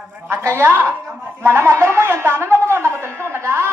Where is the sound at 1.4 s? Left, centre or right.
Right.